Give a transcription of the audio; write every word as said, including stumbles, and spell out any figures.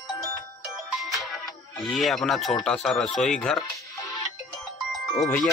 ये अपना छोटा सा रसोई घर। ओ भैया।